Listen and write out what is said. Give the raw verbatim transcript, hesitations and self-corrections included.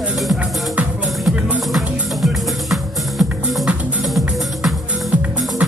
À, à, avoir envie de jouer le morceau, enfin, juste pour deux trucs.